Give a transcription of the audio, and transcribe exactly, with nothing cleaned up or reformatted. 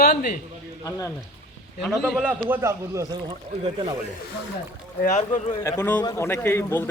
এখনো অনেকেই বলতে।